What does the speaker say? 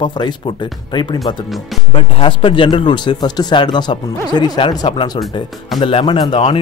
Of rice போட்டு try பண்ணி பார்த்துருந்தோம். But as per general rules first salad தான் சாப்பிடணும். சரி, சாலட் சாப்பிடலாம்னு சொல்லிட்டு அந்த லெமன் அந்த ஆனியன்.